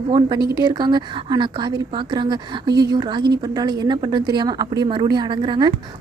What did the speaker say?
Phone பண்ணிக்கிட்டே இருக்காங்க. ஆனால் காவேரி பார்க்குறாங்க, ஐயோ ராகினி பண்ணுறாலும் என்ன பண்ணுறதுன்னு தெரியாமல் அப்படியே மறுபடியும் அடங்குறாங்க.